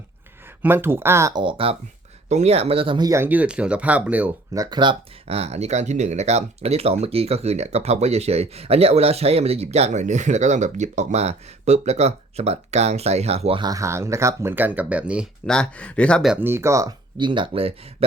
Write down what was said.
มันถูกอ้าออกครับ ตรงเนี้ยมันจะทำให้ยางยืดเสื่อมสภาพเร็วนะครับ อันนี้การที่1นะครับ อันที่2เมื่อกี้ก็คือเนี่ยก็พับไว้เฉยๆ อันเนี้ยเวลาใช้มันจะหยิบยากหน่อยนึง แล้วก็ต้องแบบหยิบออกมาปุ๊บแล้วก็สะบัดกลางใส่หาหัวหาหางนะครับ เหมือนกันกับแบบนี้นะ หรือถ้าแบบนี้ก็ยิ่งหนักเลย